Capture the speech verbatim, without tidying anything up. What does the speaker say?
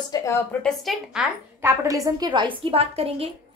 Protestant and capitalism के rise की बात करेंगे।